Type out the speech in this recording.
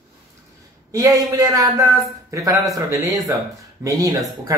E aí, mulheradas? Preparadas para a beleza? Meninas, o